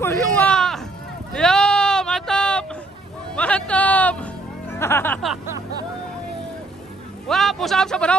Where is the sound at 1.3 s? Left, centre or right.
Centre.